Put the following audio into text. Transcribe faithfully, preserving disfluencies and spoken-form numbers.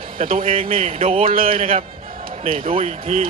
แต่ตัวเองนี่โดนเลยนะครับ นี่ดูอีกที